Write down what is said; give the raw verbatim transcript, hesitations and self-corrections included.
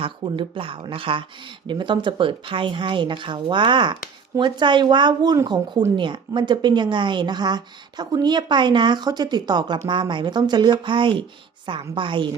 คุณหรือเปล่านะคะ เดี๋ยวแม่ต้อมจะเปิดไพ่ให้นะคะว่า หัวใจว้าวุ่นของคุณเนี่ยมันจะเป็นยังไงนะคะ ถ้าคุณเงียบไปนะเขาจะติดต่อกลับมาไหมแม่ต้อมจะเลือกไพ่สามใบ